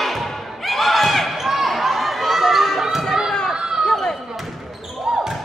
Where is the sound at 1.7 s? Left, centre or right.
Centre.